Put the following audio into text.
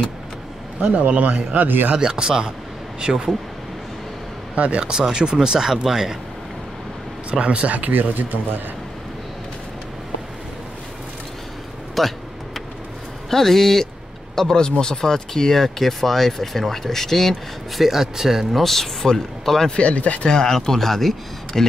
لا والله ما هي هذه، هي هذه اقصاها. شوفوا هذه اقصاها، شوفوا المساحة الضايعة، صراحة مساحة كبيرة جدا ضايعة. طيب هذه أبرز مواصفات كيا K5 2021 فئة نص full. طبعا الفئة اللي تحتها على طول هذه اللي.